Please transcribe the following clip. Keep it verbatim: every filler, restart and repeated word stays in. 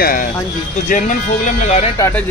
हाँ जी। तो genuine fog lamp लगा रहे हैं टाटा।